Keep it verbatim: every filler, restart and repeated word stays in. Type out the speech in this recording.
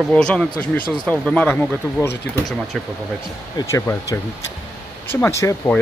Włożone, coś mi jeszcze zostało w bemarach, mogę tu włożyć i to trzyma ciepłe powietrze. Ciepłe, ciepłe. Trzyma ciepło.